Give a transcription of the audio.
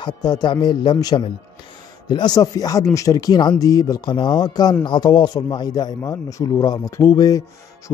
حتى تعمل لم شمل. للأسف في أحد المشتركين عندي بالقناة كان على تواصل معي دائما إنه شو الأوراق المطلوبة، شو.